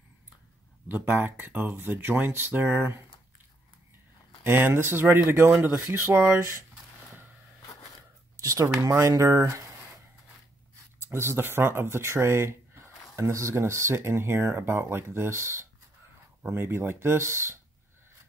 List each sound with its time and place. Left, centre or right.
0.8 s speech: right
4.4 s speech: right
8.4 s a sound: right
9.1 s speech: right
11.1 s speech: right